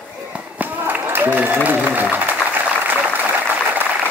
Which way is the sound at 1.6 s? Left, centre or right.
Right.